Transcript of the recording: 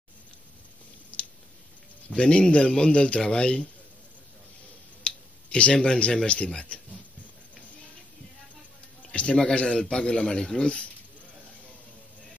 Venim del món del treball i sempre ens hem estimat. Estem a casa del Paco i la Maricruz.